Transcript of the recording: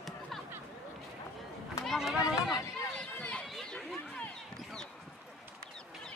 Vamos, vamos, vamos, vamos.